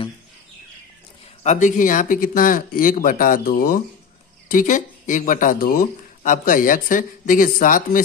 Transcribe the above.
अब देखिए यहाँ पे कितना है 1/2, ठीक है, 1/2 आपका x है। देखिए 7 में।